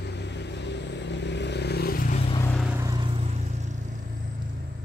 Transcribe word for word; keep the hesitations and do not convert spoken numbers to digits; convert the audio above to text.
(no speech)